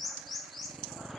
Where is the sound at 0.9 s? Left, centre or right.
Centre.